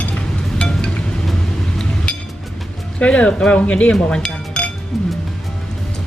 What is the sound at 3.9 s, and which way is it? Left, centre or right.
Dishes, left.